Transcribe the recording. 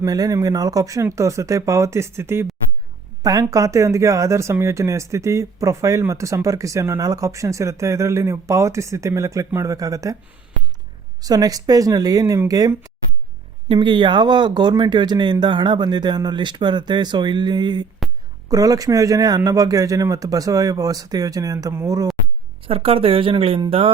ಮೇಲೆ ನಿಮಗೆ ನಾಲ್ಕು ಆಪ್ಷನ್ ತೋರಿಸುತ್ತೆ. ಪಾವತಿ ಸ್ಥಿತಿ, ಬ್ಯಾಂಕ್ ಖಾತೆಯೊಂದಿಗೆ ಆಧಾರ್ ಸಂಯೋಜನೆಯ ಸ್ಥಿತಿ, ಪ್ರೊಫೈಲ್ ಮತ್ತು ಸಂಪರ್ಕಿಸಿ ಅನ್ನೋ ನಾಲ್ಕು ಆಪ್ಷನ್ಸ್ ಇರುತ್ತೆ. ಇದರಲ್ಲಿ ನೀವು ಪಾವತಿ ಸ್ಥಿತಿ ಮೇಲೆ ಕ್ಲಿಕ್ ಮಾಡಬೇಕಾಗತ್ತೆ. ಸೊ ನೆಕ್ಸ್ಟ್ ಪೇಜ್ನಲ್ಲಿ ನಿಮಗೆ ಯಾವ ಗೌರ್ಮೆಂಟ್ ಯೋಜನೆಯಿಂದ ಹಣ ಬಂದಿದೆ ಅನ್ನೋ ಲಿಸ್ಟ್ ಬರುತ್ತೆ. ಸೊ ಇಲ್ಲಿ ಗೃಹಲಕ್ಷ್ಮಿ ಯೋಜನೆ, ಅನ್ನಭಾಗ್ಯ ಯೋಜನೆ ಮತ್ತು ಬಸವ ವಸತಿ ಯೋಜನೆ ಅಂತ ಮೂರು ಸರ್ಕಾರದ ಯೋಜನೆಗಳಿಂದ.